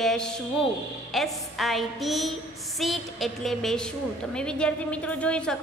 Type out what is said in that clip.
બેસવું. SIT, seat એટલે બેસવું. તમે વિદ્યાર્થી મિત્રો જોઈ શકો.